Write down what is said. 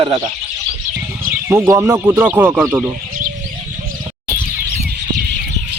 કરતા હતા? હું ગોમનો કૂતરો ખોળો કરતો હતો.